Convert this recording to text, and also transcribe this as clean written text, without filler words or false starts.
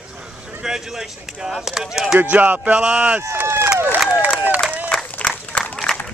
Congratulations, guys. Good job. Good job, fellas.